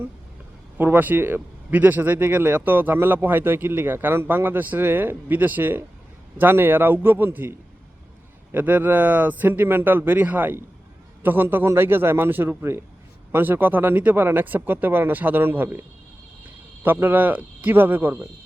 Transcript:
প্রবাসী বিদেশে যাইতে গেলে এত ঝামেলা পোহাইতে হয় কিল্লিগা? কারণ বাংলাদেশে বিদেশে জানে এরা উগ্রপন্থী, এদের sentimental very high, যখন তখন রাইগা যায় মানুষের উপরে, মানুষের কথাটা নিতে পারে না, অ্যাকসেপ্ট করতে পারে না সাধারণভাবে। তো আপনারা কিভাবে করবেন?